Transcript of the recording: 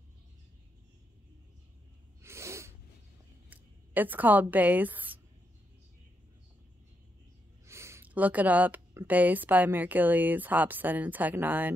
It's called Bass. Look it up. Bass by Merkules, Hopsin, and Tech Nine.